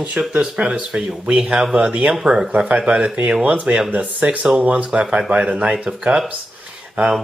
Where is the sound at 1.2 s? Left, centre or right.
Right.